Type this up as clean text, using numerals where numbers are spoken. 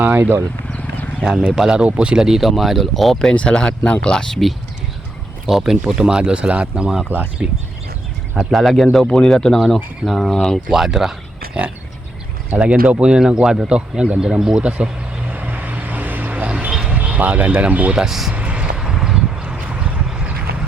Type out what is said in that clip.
Idol. Yan, may palaro po sila dito, mga idol. Open sa lahat ng Class B. Open po ito, mga idol, sa lahat ng mga Class B. At lalagyan daw po nila to ng ano, ng kwadra. Yan. Lalagyan daw po nila ng kwadra to. Yan, ganda ng butas oh. Yan. Paganda ng butas.